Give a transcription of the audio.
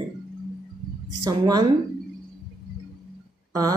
Someone.